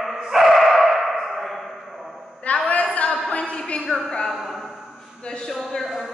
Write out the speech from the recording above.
That was a pointy finger problem. The shoulder over.